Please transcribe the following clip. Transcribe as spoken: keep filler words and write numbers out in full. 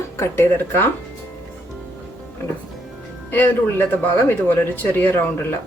Cut ചെയ്തെടുക്കാം. കണ്ടോ? ഇനി അതിന്റെ ഉള്ളിലത്തെ ഭാഗം ഇതുപോലെ ഒരു ചെറിയ റൗണ്ടുള്ള.